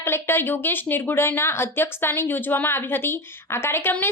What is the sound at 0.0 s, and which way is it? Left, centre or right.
A woman's voice, left.